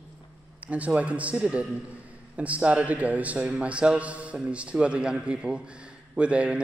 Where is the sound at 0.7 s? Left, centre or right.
Centre.